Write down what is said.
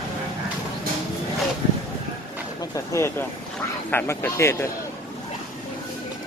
มะเขือเทศด้วย ขาดมะเขือเทศด้วย